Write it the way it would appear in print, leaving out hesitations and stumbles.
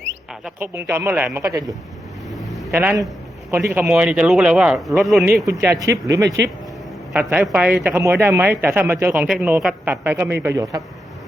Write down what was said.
ถ้าครบวงจรเมื่อไหร่มันก็จะหยุด ฉะนั้นคนที่ขโมยนี่จะรู้เลยว่ารถรุ่นนี้กุญแจชิปหรือไม่ชิป ตัดสายไฟจะขโมยได้ไหมแต่ถ้ามาเจอของเทคโนก็ตัดไปก็ไม่มีประโยชน์ครับ